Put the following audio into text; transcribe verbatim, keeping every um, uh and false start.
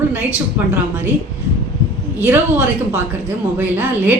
Night shift பண்ணுற மாதிரி இரவு வரைக்கும் பார்க்குறது மொபைலை லேட்.